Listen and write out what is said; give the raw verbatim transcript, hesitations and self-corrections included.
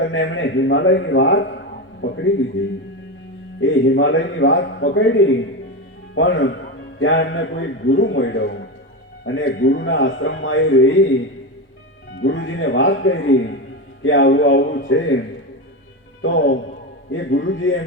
અને એમણે હિમાલયની વાત પકડી લીધી. એ હિમાલયની વાત પકડી, પણ ત્યાં એમને કોઈ ગુરુ મળ્યો અને ગુરુના આશ્રમમાં એ રહી ગુરુજીને વાત કરી કે આવું આવું છે. તો એ ગુરુજીએ.